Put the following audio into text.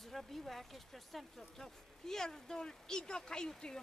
Zrobiła jakieś przestępstwo, to wpierdol i do kajuty ją.